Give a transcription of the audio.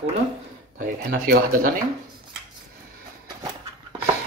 طيب هنا في واحدة تانية.